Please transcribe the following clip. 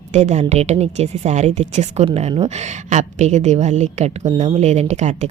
దాన్ని రిటర్న్ ఇచ్చేసి శారీ తెచ్చేసుకున్నాను. హ్యాపీగా దివాళీకి కట్టుకుందాము, లేదంటే కార్తీక.